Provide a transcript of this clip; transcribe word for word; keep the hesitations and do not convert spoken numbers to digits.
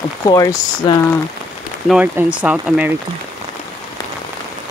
Of course, uh, North and South America.